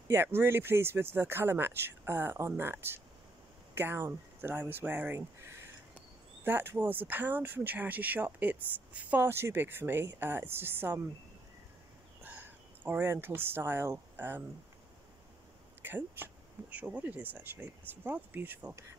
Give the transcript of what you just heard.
Yeah, really pleased with the colour match on that gown that I was wearing. That was £1 from a charity shop. It's far too big for me. It's just some oriental style coat. I'm not sure what it is actually. It's rather beautiful.